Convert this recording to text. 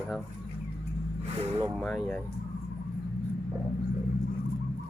เขา ถึงร่มไม้ใหญ่